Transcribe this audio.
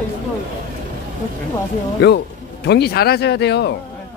요 경기 잘하셔야 돼요.